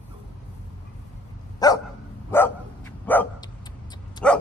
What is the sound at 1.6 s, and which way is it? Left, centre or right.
Dog, centre.